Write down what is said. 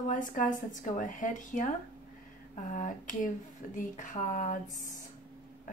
Otherwise, guys, let's go ahead here. Give the cards a